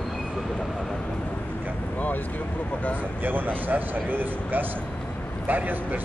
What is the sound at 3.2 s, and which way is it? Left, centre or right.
Speech, right.